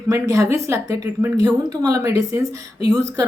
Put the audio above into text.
Treatment घ्यावीच लागते. Treatment घेऊन तुम्हाला मेडिसिन्स यूज.